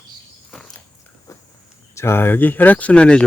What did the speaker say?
자, 여기 혈액순환에